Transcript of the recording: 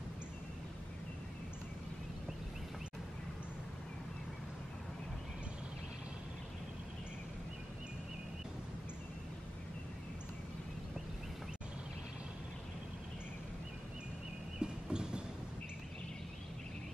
(no speech)